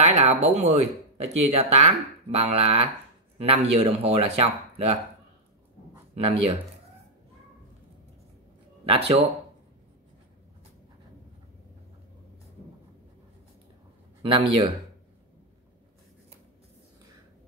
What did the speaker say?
Cái là 40 ta chia cho 8 bằng là 5 giờ đồng hồ là xong. Được. 5 giờ. Đáp số 5 giờ.